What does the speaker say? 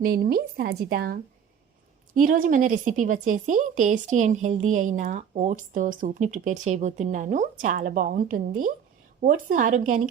నేను మీ సాజిదా. ఈరోజు మన రెసిపీ వచ్చేసి tasty and healthy అయిన ఓట్స్తో సూప్ని ప్రిపేర్ చేయబోతున్నాను. చాలా బాగుంటుంది. ఓట్స్ ఆరోగ్యానికి